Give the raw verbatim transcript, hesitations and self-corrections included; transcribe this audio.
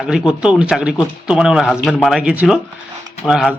চাকরি করতো, উনি চাকরি করতো মানে ওনার হাজব্যান্ড মারা গিয়েছিলো, ওনার।